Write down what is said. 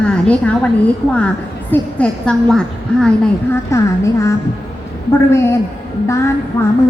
นะคะวันนี้กว่า 17 จังหวัดภายในภาคกลางนะคะ บริเวณด้านขวามือ